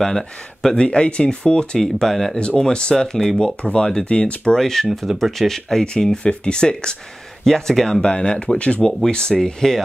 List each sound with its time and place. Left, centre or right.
0.0 s speech: centre
0.7 s speech: left
1.8 s speech: centre
2.3 s speech: left
3.8 s speech: left
4.6 s speech: centre
4.8 s speech: centre
6.2 s speech: left
7.4 s speech: centre
8.0 s speech: left
9.3 s speech: centre